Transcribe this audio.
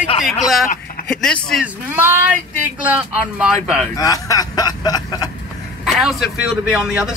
Diggler. This is my Diggler on my boat. How's it feel to be on the other